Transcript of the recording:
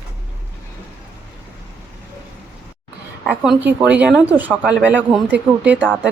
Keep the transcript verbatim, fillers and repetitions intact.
এখন কি করি জানো তো, সকালবেলা ঘুম থেকে উঠে তাড়াতাড়ি।